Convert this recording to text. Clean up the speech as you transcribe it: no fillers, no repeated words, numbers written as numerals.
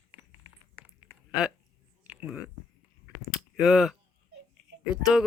아, 뭐? 야, 이따가.